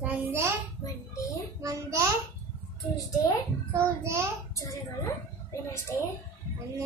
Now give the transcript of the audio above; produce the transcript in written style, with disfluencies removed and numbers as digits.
Sunday, Monday, Monday, Tuesday, Tuesday, Wednesday.